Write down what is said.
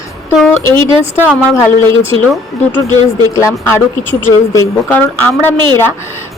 তো এই ড্রেসটা আমার ভালো লেগেছিল। দুটো ড্রেস দেখলাম, আরও কিছু ড্রেস দেখব, কারণ আমরা মেয়েরা।